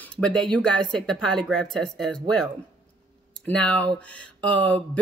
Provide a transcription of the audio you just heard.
But that you guys take the polygraph test as well. Now,